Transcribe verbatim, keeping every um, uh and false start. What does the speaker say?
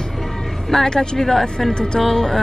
Maar ik laat jullie wel even het hotel.